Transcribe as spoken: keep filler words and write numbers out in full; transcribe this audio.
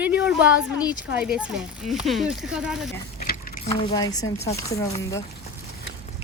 Öğreniyor bu azmini hiç kaybetme. Hırsı kadar da. Onur belgeselim takdir alındı.